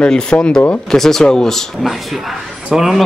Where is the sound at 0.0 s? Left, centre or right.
Centre.